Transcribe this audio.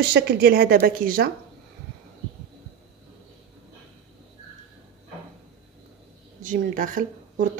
الشكل ديالها دابا كي جا، تجي من الداخل.